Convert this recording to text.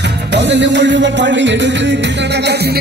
പകല് മുഴുവൻ പണിയെടുത്ത്.